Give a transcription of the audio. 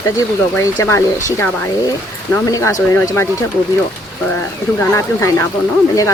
သက်ကြီးပူဇော်ပွဲကျင်းပလျက်ရှိကြပါတယ်နော်။ မနှစ်ကဆိုရင်တော့ ကျမဒီထက်ပိုပြီးတော့ အလှူဒါနပြုနိုင်တာပေါ့နော်။ မနှစ်က